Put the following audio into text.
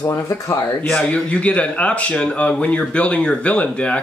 One of the cards. Yeah, you get an option on when you're building your villain deck.